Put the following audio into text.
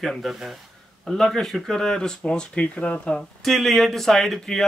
के अंदर है। अल्लाह का शुक्र है, रिस्पॉन्स ठीक रहा था, इसीलिए डिसाइड किया।